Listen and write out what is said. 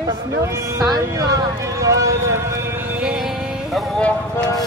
There's no sunlight. Okay.